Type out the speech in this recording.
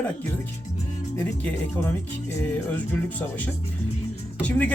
Girdik. Dedik ki ekonomik özgürlük savaşı. Şimdi.